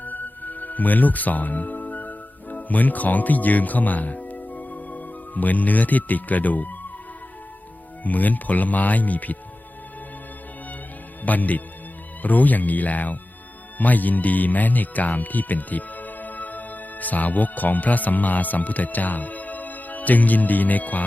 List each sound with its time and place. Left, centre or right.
0.0 s music: left
8.0 s speech: left
11.2 s speech: left